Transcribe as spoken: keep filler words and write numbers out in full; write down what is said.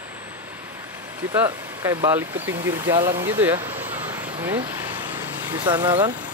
Kita kayak balik ke pinggir jalan gitu ya. Ini di sana kan.